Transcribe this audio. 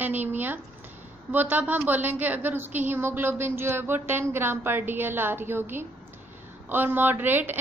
Anaemia वो तब हम बोलेंगे अगर उसकी हीमोग्लोबिन जो है वो 10 ग्राम पर DL आ रही होगी। और मॉडरेट।